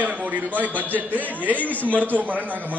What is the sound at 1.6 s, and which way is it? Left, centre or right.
Speech, left.